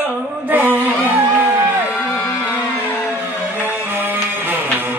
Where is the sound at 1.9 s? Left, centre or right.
Left.